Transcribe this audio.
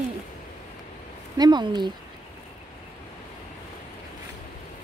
ในหม่องนี้ค่ะ